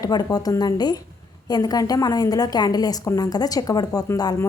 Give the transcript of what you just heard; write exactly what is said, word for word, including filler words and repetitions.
పడిపోతుందండి. ఎందుకంటే మనం ఇందులో క్యాండిల్ వేసుకున్నాం కదా, చిక్కబడిపోతుంది ఆల్మోస్ట్.